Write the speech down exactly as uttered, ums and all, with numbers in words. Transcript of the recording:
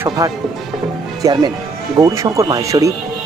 সভার চেয়ারম্যান গৌরীশঙ্কর মাহেশ্বরী।